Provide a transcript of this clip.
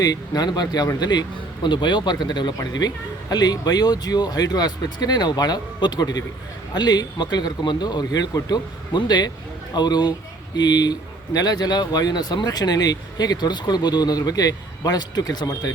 ಜ್ಞಾನಭಾರತಿ ಆವರಣದಲ್ಲಿ ಒಂದು bio park ಅಂತ ಡೆವಲಪ್ ಮಾಡಿದ್ದೀವಿ. ಅಲ್ಲಿ ಬಯೋ, ಜಿಯೋ, ಹೈಡ್ರೋ ಆಸ್ಪೆಕ್ಟ್ಸ್ಗೆ ನಾವು ಭಾಳ ಒತ್ತು ಕೊಟ್ಟಿದ್ದೀವಿ. ಅಲ್ಲಿ ಮಕ್ಕಳನ್ನ ಕರ್ಕೊಂಬಂದು ಅವ್ರಿಗೆ ಹೇಳಿಕೊಟ್ಟು ಮುಂದೆ ಅವರು ಈ ನೆಲ, ಜಲ, ವಾಯುವಿನ ಸಂರಕ್ಷಣೆಯಲ್ಲಿ ಹೇಗೆ ತೊಡಗಿಸ್ಕೊಳ್ಬೋದು ಅನ್ನೋದ್ರ ಬಗ್ಗೆ ಭಾಳಷ್ಟು ಕೆಲಸ ಮಾಡ್ತಾಯಿದ್ದೀವಿ.